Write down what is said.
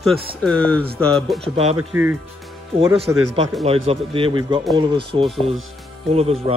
This is the Butcher Barbecue order, so there's bucket loads of it there. We've got all of his sauces, all of his rub.